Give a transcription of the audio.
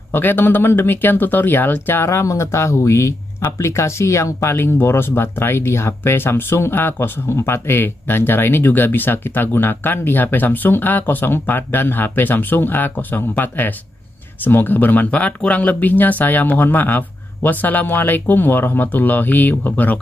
Oke teman-teman, demikian tutorial cara mengetahui aplikasi yang paling boros baterai di HP Samsung A04e. Dan cara ini juga bisa kita gunakan di HP Samsung A04 dan HP Samsung A04s. Semoga bermanfaat, kurang lebihnya saya mohon maaf. Wassalamualaikum warahmatullahi wabarakatuh.